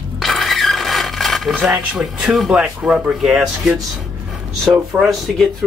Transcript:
There's actually two black rubber gaskets. So for us to get through